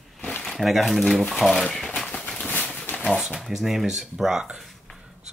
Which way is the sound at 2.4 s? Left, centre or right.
Left.